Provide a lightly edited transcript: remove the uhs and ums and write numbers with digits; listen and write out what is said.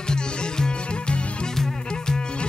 (no speech)